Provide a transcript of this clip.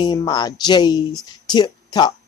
In my J's, tip top.